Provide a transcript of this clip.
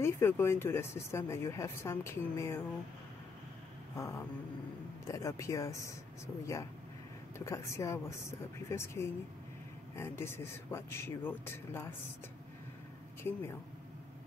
If you go into the system and you have some king mail that appears. So yeah, Tocasia was the previous king, and this is what she wrote last king mail.